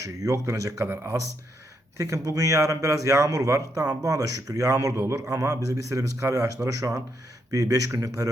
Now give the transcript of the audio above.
Yok denecek kadar az. Tekin bugün yarın biraz yağmur var. Tamam, buna da şükür, yağmur da olur ama bizim istediğimiz kar yağışları şu an bir 5 günlük periyot.